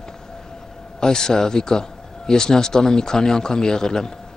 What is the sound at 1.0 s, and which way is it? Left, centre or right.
A man's voice, left.